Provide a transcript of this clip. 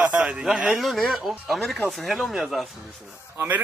Ya Yazsaydın ya. Hello ne? O Amerikalısın. Hello mu yazarsın birisine?